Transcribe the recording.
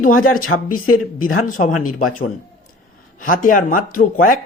2026-এর বিধানসভা নির্বাচন হাতে আর মাত্র কয়েক।